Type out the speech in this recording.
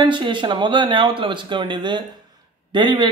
டிஃபரன்ஷியேஷனை முதல் ஞாபகத்தில் வச்சுக்க வேண்டியது.